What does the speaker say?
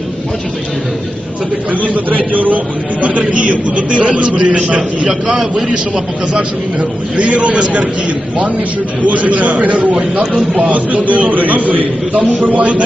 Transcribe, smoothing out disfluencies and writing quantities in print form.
Бачите, який герой? Це ти 93-го року, ти картинку, то ти Це робиш людина, картинку. яка вирішила показати, що він герой. Ти робиш картинку. Пане Шевченко, якщо ви Кожен раз. герой на Донбас, до От добре, на ви. терористів, там убивають.